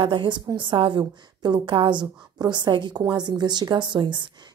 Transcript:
Responsável pelo caso prossegue com as investigações.